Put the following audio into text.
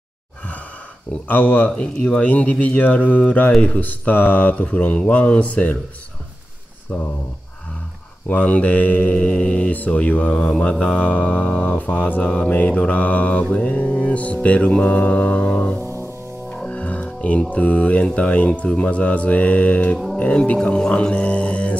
Your individual life start from one cell. So one day, so your mother, father made love and sperma enter into mother's egg and become oneness.